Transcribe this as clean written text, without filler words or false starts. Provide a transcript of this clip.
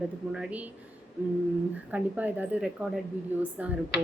அதுக்கு முன்னாடி கண்டிப்பாக ஏதாவது ரெக்கார்டட் வீடியோஸ் தான் இருக்கும்.